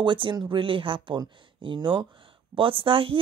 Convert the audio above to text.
Wetin really happen. But na here.